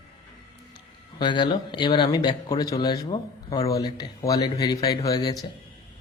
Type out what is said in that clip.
হয়ে গেল। এবার আমি ব্যাক করে চলে আসবো আমার ওয়ালেটে। ওয়ালেট ভেরিফাইড হয়ে গেছে।